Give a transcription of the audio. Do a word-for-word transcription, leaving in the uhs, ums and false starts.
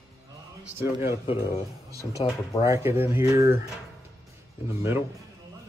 Still gotta put a some type of bracket in here in the middle.